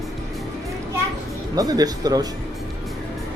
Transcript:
Jaki? No wybierz którąś.